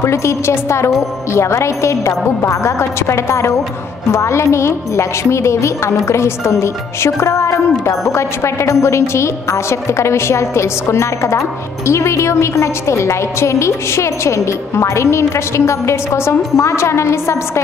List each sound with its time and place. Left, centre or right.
0.0 s a woman's voice: left
6.0 s music: left
11.9 s a woman's voice: left